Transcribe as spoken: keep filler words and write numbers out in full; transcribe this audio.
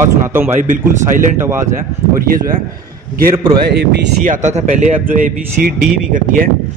सुनाता हूँ भाई, बिल्कुल साइलेंट आवाज़ है। और ये जो है गियर प्रो है, A B C आता था पहले, अब जो A B C D भी कर दिया है।